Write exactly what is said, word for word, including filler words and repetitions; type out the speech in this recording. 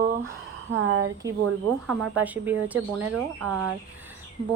আর কি বলবো, আমার পাশে বিয়ে হয়েছে বোনেরও, আর।